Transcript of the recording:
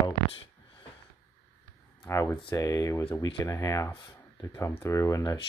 I would say it was a week and a half to come through, and the